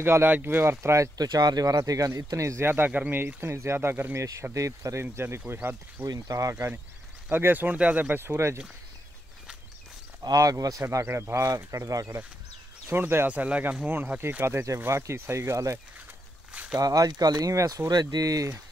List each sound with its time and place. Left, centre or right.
0.0 s speech: right
1.1 s speech: right
2.7 s speech: right
4.6 s speech: right
5.0 s speech: right
6.0 s speech: right
6.5 s speech: right
10.2 s speech: right
13.0 s speech: right
13.3 s speech: centre
14.4 s speech: right
16.7 s speech: right